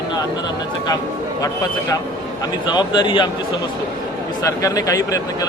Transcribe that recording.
अन्नधान्याचं काम, वाटपाचं काम आम्ही जबाबदारी ही आमची समजतो की सरकारने काही प्रयत्न केला.